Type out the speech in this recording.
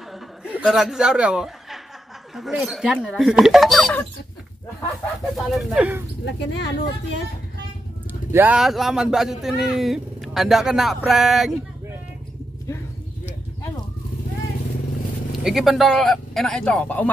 Ora disaur ya, apa? Aku edan rasa. Lah kene anu piye? Ya, selamat Mbak Sutini. Anda kena prank. Iki pentol enak Cok, Pak Umar.